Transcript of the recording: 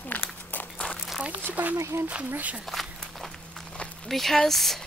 Why did you buy my hand from Russia? Because.